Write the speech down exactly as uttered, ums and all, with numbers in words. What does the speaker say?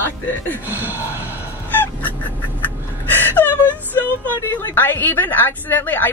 It. That was so funny. Like, I even accidentally, I